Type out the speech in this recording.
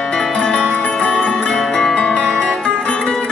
(no speech)